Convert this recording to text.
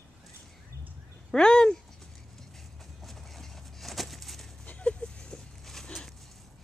Run!